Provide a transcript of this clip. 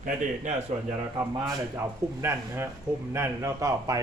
ในอดีตเนี่ยส่วนใหญ่เราทำม้าเนี่ยจะเอาพุ่มแน่นนะฮะพุ่มแน่นแล้วก็ไป